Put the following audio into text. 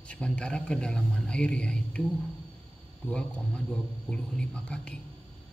Sementara kedalaman air yaitu 2,25 kaki.